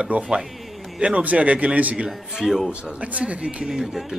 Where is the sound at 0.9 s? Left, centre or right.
Right.